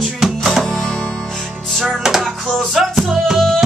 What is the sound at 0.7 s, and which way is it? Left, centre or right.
Music, centre.